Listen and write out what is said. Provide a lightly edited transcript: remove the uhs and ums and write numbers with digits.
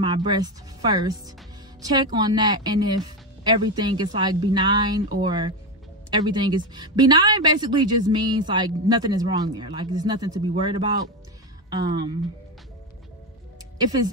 My breast first, check on that, and if everything is like benign or everything is benign, basically just means like nothing is wrong there, like there's nothing to be worried about. If it's